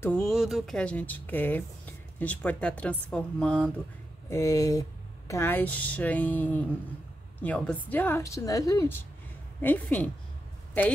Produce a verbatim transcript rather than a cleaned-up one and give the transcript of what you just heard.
Tudo que a gente quer. A gente pode estar transformando é, caixa em, em obras de arte, né, gente? Enfim, é